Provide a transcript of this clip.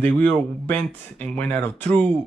The wheel bent and went out of true.